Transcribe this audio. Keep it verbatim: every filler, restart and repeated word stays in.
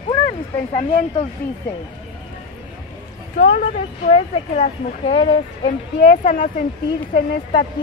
Uno de mis pensamientos dice: solo después de que las mujeres empiezan a sentirse en esta tierra,